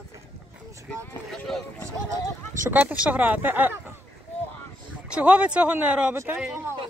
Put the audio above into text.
Шукати в що грати. А чого ви цього не робите?